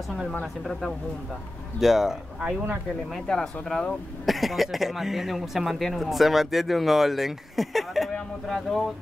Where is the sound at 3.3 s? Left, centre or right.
Centre.